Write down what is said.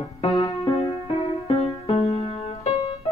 (no speech)